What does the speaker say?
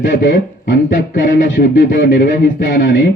శ్రద్ధతో అంతఃకరణ శుద్ధితో నిర్వహిస్తానని.